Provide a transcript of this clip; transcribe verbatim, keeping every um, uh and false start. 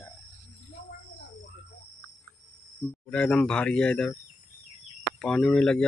पूरा एकदम भर गया इधर, पानी उनी लग गया।